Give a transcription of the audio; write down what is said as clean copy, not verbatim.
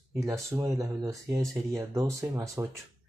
Y la suma de las velocidades sería 12 más 8.